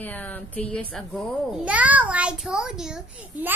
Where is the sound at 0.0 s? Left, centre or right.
Centre.